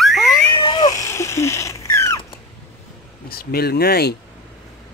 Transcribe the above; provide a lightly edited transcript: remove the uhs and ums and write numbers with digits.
Smell nga eh.